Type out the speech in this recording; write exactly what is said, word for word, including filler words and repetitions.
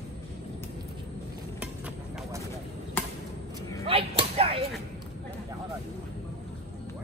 Nhỏ rồi.